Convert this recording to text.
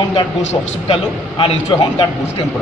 That goes to occipital lobe, and inferior horn that goes to temporal.